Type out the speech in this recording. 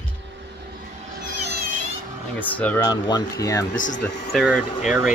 I think it's around 1 p.m. This is the third aerator